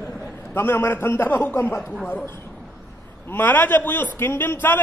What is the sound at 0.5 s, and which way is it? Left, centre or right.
A man's voice, left.